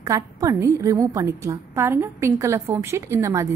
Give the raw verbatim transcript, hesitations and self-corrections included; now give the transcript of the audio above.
Cut பண்ணி remove பண்ணிக்கலாம். பாருங்க, pink colour foam sheet இந்த மாதிரி.